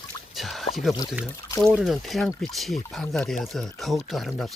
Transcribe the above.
자, 이거 보세요. 떠오르는 태양빛이 반사되어서 더욱더 아름답습니다.